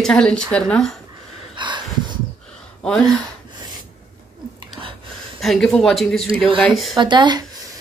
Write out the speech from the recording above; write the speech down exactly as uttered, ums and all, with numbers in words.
Challenge करना। और thank you for watching this video guys. पता है।